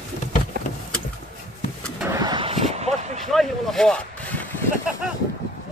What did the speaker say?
Kost mien Snee hier ünner Hoor.